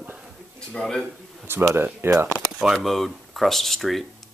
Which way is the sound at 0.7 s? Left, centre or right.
Centre.